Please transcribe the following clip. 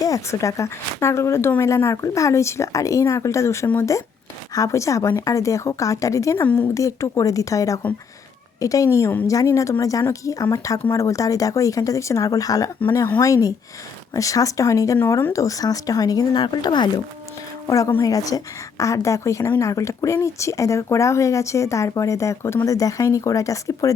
100 টাকা। নারকেলগুলো দোমেলা নারকেল ভালোই ছিল। আর এই নারকেলটা 200-র মধ্যে হাফ হয়েছে, হাফ হয়নি। আরে দেখো কাটারি দিয়ে না মুখ দিয়ে একটু করে দিতে হয় এরকম, এটাই নিয়ম। জানি না তোমরা জানো কি, আমার ঠাকুমার বলতো। আরে দেখো এইখানটা দেখছো নারকেল হালা মানে হয়নি, শ্বাসটা হয়নি, এটা নরম তো শ্বাসটা হয়নি, কিন্তু নারকেলটা ভালো ওরকম হয়ে গেছে। আর দেখো এখানে আমি নারকেলটা কুড়ে নিচ্ছি, এই দেখো কোড়া হয়ে গেছে। তারপরে দেখো তোমাদের দেখাইনি কোড়াটা, স্কিপ করে।